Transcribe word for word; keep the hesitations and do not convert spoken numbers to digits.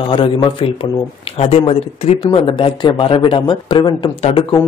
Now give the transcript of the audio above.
ஆரோக்கியமாக ஃபீல் பண்ணுவோம். அதே மாதிரி திருப்பியும் அந்த பாக்டீரியா வரவிடாமல் ப்ரிவென்ட்டும் தடுக்கவும்.